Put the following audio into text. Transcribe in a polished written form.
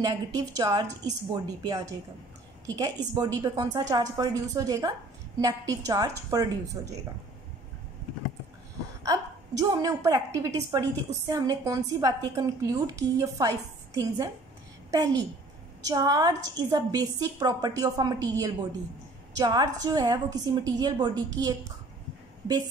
Negative charge इस body पे आ जाएगा। ठीक है, इस बॉडी पे कौन सा चार्ज प्रोड्यूस हो जाएगा? Negative charge produce हो जाएगा। अब जो हमने ऊपर एक्टिविटीज पढ़ी थी उससे हमने कौन सी बातें कंक्लूड की, ये 5 थिंग्स हैं। पहली, charge is a basic property of a material body. Charge जो है वो किसी मटेरियल बॉडी की एक बेसिक